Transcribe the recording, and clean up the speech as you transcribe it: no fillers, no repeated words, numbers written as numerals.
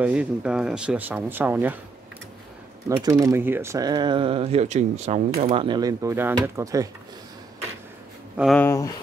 Đấy, chúng ta sẽ sửa sóng sau nhé. Nói chung là mình sẽ hiệu chỉnh sóng cho bạn lên tối đa nhất có thể.